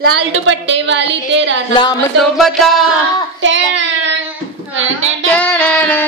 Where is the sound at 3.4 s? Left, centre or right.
Right.